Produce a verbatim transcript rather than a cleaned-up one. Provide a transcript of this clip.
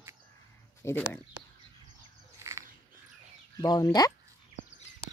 ఇదిగోండి, బాగుందా?